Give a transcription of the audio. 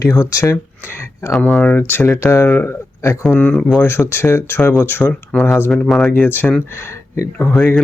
হচ্ছে আমার ছেলেটার এখন বয়স হচ্ছে 6 বছর। আমার হাজব্যান্ড মারা গিয়েছেন হয়ে গেল।